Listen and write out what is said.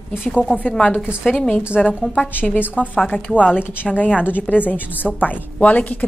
E ficou confirmado que os ferimentos eram compatíveis com a faca que o Alec tinha ganhado de presente do seu pai. O Alec